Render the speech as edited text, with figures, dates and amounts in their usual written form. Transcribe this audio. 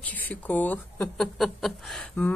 Que ficou.